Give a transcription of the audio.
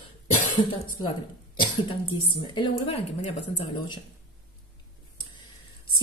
Scusatemi, tantissime, e lo vuole fare anche in maniera abbastanza veloce.